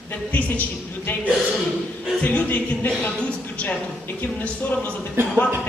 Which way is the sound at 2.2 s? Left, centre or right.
Left.